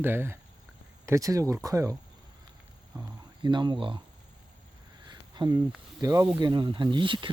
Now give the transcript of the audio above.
근데 대체적으로 커요. 이 나무가 한 내가 보기에는 한 20kg.